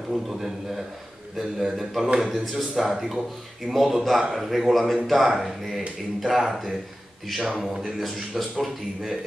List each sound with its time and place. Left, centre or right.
0.1 s a man's voice: centre
3.7 s speech: right
4.2 s a man's voice: centre